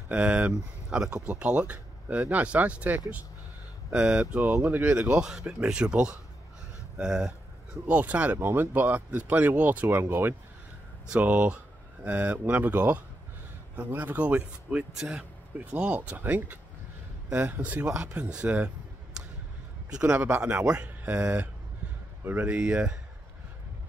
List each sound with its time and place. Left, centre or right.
0.1 s speech: centre
5.2 s speech: centre
20.2 s speech: right